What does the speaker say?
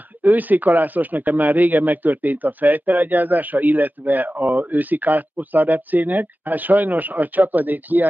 Őszi kalászosnak már régen megtörtént a feltrágyázása, illetve a őszi káposztarepcének. Hát sajnos a csapadék hiány